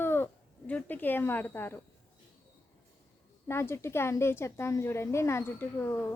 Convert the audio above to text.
జుట్టుకి ఏం వాడతారు? నా జుట్టుకి అండి చెప్తాను చూడండి. నా జుట్టుకు.